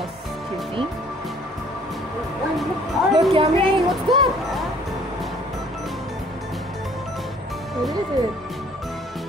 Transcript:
Excuse me. Look, Yummy, what's that? What is it?